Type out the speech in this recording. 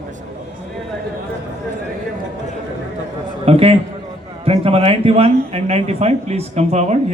Okay, trunk number 91 and 95, please come forward.